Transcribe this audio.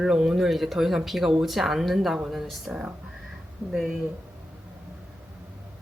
물론 오늘 이제 더 이상 비가 오지 않는다고는 했어요. 근데.